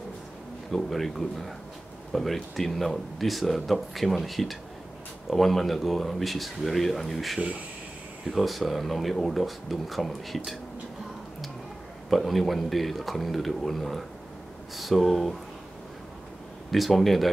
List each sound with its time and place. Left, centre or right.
0.7 s speech: centre
7.3 s speech: right
8.3 s speech: centre
12.1 s speech: centre
16.7 s speech: centre